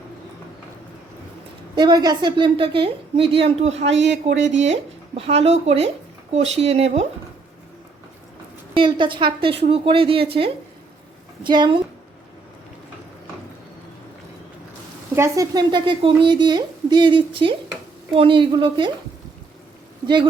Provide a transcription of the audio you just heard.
এবার গ্যাসের ফ্লেমটাকে মিডিয়াম টু হাইয়ে করে দিয়ে ভালো করে কষিয়ে নেব। তেলটা ছাড়তে শুরু করে দিয়েছে। যেমন গ্যাসের ফ্লেমটাকে কমিয়ে দিয়ে দিয়ে দিচ্ছি পনিরগুলোকে, যেগুলো।